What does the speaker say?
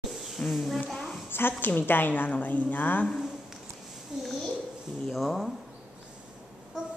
うん。さっきみたいなのがいいな。いい？いいよ。